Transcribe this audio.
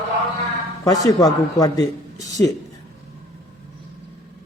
ခွာ8ခွာ9ခွာ1 8။